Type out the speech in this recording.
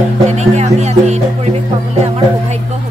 এনেকৈ আমি আজি এইটো পৰিৱেশ পাবলৈ আমাৰ সৌভাগ্য।